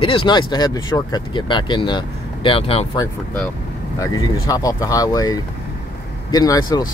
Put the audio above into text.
It is nice to have the shortcut to get back in downtown Frankfort, though, because you can just hop off the highway, get a nice little